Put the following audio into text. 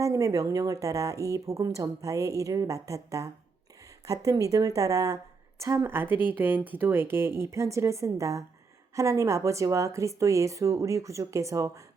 하나님의 명령을 따라 이 복음 전파의 일을 맡았다. 같은 믿음을 따라 참 아들이 된 디도에게 이 편지를 쓴다. 하나님 아버지와 그리스도 예수 우리 구주께서